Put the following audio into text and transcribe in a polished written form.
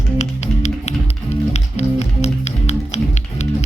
(no speech)